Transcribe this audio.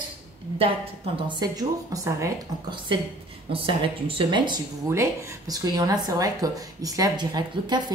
Date pendant 7 jours, on s'arrête encore 7, on s'arrête une semaine si vous voulez, parce qu'il y en a, c'est vrai qu'ils se lèvent direct le café.